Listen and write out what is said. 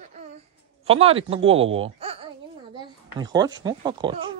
Фонарик на голову. Не надо. Не хочешь? Ну, как хочешь.